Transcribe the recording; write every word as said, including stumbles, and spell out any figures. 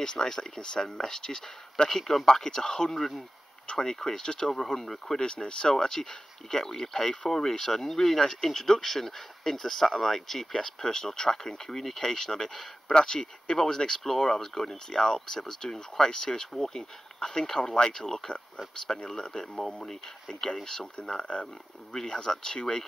It's nice that you can send messages, but I keep going back, it's a hundred and twenty quid, it's just over a hundred quid, isn't it? So actually you get what you pay for, really. So a really nice introduction into satellite G P S personal tracker and communication of it. But actually, if I was an explorer, I was going into the Alps, if I was doing quite serious walking, I think I would like to look at, at spending a little bit more money and getting something that um, really has that two-way